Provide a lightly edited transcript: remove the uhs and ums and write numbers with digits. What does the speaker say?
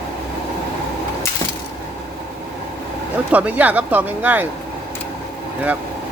เดี๋ยวถอดไม่ยากครับถอดง่ายๆนะครับ